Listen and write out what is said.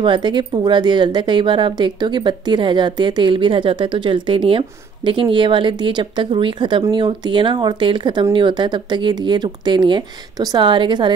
बात है कि पूरा दिया जलता है। कई बार आप देखते हो कि बत्ती रह जाती है, तेल भी रह जाता है तो जलते नहीं है, लेकिन ये वाले दिए जब तक रुई ख़त्म नहीं होती है ना और तेल ख़त्म नहीं होता है तब तक ये दिए रुकते नहीं है। तो सारे के सारे।